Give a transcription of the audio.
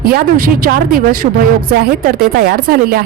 या दिवशी 4 दिवस शुभयोग जे आहेत तर ते तयार झालेले आहेत.